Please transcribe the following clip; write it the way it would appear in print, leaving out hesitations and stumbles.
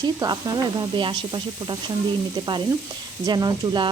তো আপনারাও এভাবে আশেপাশে প্রোটেকশন দিয়ে নিতে পারেন, যেন চুলা।